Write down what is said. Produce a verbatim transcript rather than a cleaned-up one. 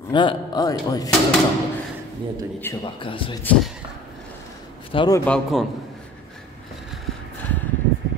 А, ой, ой, что там? Нету ничего, оказывается. Второй балкон.